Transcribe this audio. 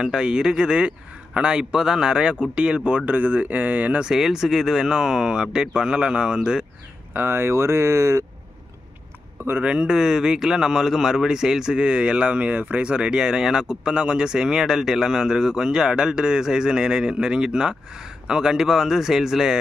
என்கிட்ட இருக்குது. ஆனால் இப்போ தான் நிறையா குட்டிகள் போட்டிருக்குது. என்ன சேல்ஸுக்கு இது இன்னும் அப்டேட் பண்ணலை. நான் வந்து ஒரு 2 வீக்கில் நம்மளுக்கு மறுபடியும் சேல்ஸுக்கு எல்லாமே ஃப்ரைஸும் ரெடி ஆயிரும். ஏன்னா இப்போ தான் கொஞ்சம் செமி அடல்ட் எல்லாமே வந்திருக்கு. கொஞ்சம் அடல்ட்டு சைஸு நெருங்கிட்டுனா நம்ம கண்டிப்பாக வந்து சேல்ஸில்.